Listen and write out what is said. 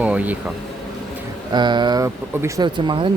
Поїхав. Обійшли цей магазин.